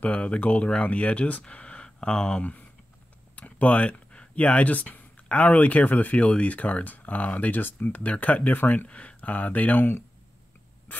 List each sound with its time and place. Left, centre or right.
0.0 s speech: left
3.3 s speech: left
10.9 s a sound: left